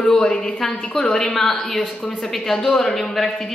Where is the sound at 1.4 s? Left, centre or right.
Centre.